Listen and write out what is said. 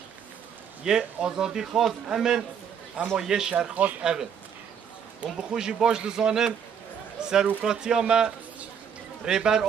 Yê azadîxwaz em in, ema yê şerxwaz ev in. Hûn bi xwe jî baş dizanin serokatiya me Rêber.